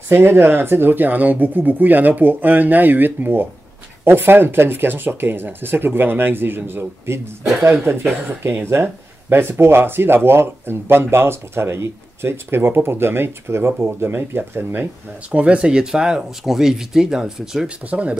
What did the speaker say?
Saint-Laurentides, les autres, ils en ont beaucoup, beaucoup. Il y en a pour 1 an et 8 mois. On fait une planification sur 15 ans. C'est ça que le gouvernement exige de nous autres. Puis de faire une planification sur 15 ans, ben c'est pour essayer d'avoir une bonne base pour travailler. Tu sais, tu ne prévois pas pour demain, tu prévois pour demain puis après-demain. Ce qu'on veut essayer de faire, ce qu'on veut éviter dans le futur, puis c'est pour ça qu'on a